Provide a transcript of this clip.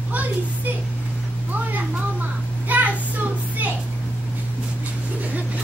Holy sick. Holy mama. That's so sick.